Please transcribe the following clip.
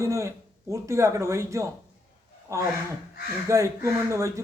పూర్తిగా అక్కడ వైద్యం ఇంకా ఎక్కువ మంది వైద్యులు.